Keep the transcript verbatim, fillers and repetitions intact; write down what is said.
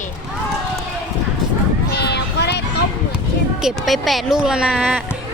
แพรวก็ได้ต้มเหมือนเช่น เก็บไปแปดลูกแล้วนะ